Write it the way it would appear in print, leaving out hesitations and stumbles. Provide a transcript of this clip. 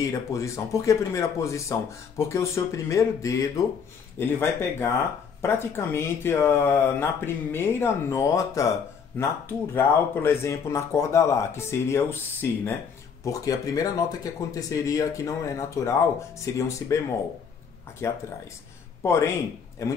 Posição. Por que primeira posição? Porque o seu primeiro dedo, ele vai pegar praticamente na primeira nota natural, por exemplo, na corda Lá, que seria o Si, né? Porque a primeira nota que aconteceria que não é natural seria um Si bemol, aqui atrás. Porém, é muito